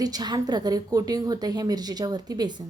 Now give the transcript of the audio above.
छान प्रकारे कोटिंग होतं ह्या मिरचीच्या वरती बेसन.